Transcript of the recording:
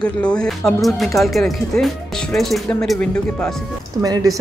लो है। अमरूद निकाल के रखे थे फ्रेश एकदम मेरे विंडो के पास ही थे, तो मैंने।